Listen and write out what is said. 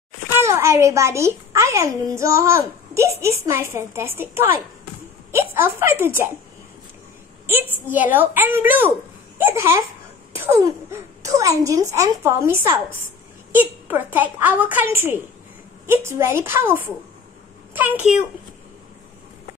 Hello everybody, I am Lim Zoheng. This is my fantastic toy. It's a fighter jet. It's yellow and blue. It has two engines and four missiles. It protects our country. It's very powerful. Thank you.